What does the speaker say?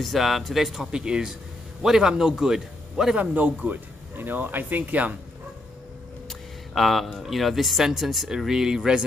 Today's topic is, what if I'm no good? What if I'm no good? You know, I think this sentence really resonates.